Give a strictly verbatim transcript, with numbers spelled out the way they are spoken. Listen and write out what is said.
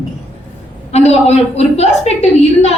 அந்த ஒரு- ஒரு பெர்ஸ்பெக்டிவ் இருந்தா.